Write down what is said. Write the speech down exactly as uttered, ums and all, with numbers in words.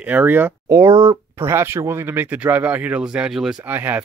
Area, or perhaps you're willing to make the drive out here to Los Angeles, I have